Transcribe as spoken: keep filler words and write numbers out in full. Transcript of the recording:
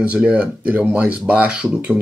Ele é, ele é mais baixo do que o